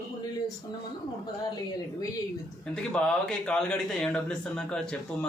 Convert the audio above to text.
కుండీలు వేసుకున్నాం మనం 116 వేయాలండి, 1000 వేయవద్దు. ఇంతకీ బావకి కాలు కడిగితే ఏం డబ్బులు ఇస్తున్నాక చెప్పు.